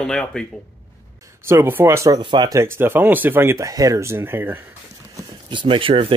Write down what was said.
Now, people. So before I start the FiTech stuff, I want to see if I can get the headers in here. Just to make sure everything.